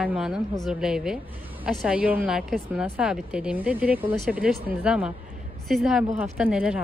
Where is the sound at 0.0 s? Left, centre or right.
Centre.